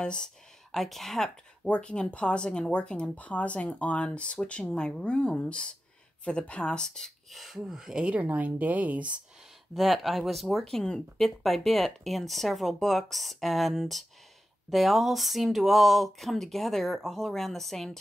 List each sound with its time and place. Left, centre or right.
0.0 s a sound: centre
0.7 s speech: centre
1.7 s speech: centre
7.2 s speech: centre
8.2 s speech: right
9.8 s speech: centre